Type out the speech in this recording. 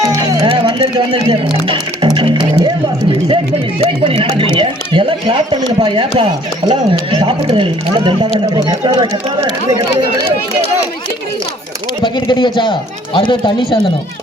வந்துருச்சு வந்துருச்சு. ஏன் பாஸ் ஷேக் பண்ணி ஷேக் பண்ணி நடக்கிறீங்க? எல்லாம் கிளாப் பண்ணுங்கப்பா. ஏப்பா எல்லாம் சாப்பிட்டு நல்லா தெம்பா தான். பக்கெட் கட்டியாச்சா? அடுத்தது தண்ணி சேர்ந்தணும்.